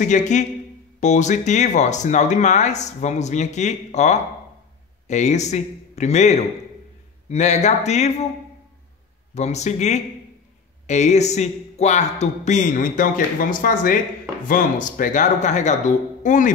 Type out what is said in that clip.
Seguir aqui, positivo, ó, sinal de mais, vamos vir aqui, ó, é esse primeiro. Negativo, vamos seguir, é esse quarto pino. Então, o que é que vamos fazer? Vamos pegar o carregador